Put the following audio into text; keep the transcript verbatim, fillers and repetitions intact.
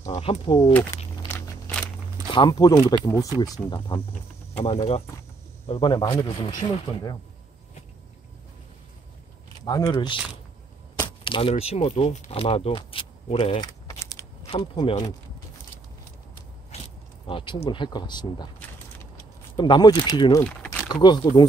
한 포, 반포 정도밖에 못 쓰고 있습니다. 반포. 아마 내가 이번에 마늘을 좀 심을 건데요. 마늘을, 마늘을 심어도 아마도 올해 한 포면 아, 충분할 것 같습니다. 그럼 나머지 비료는 그거 갖고 농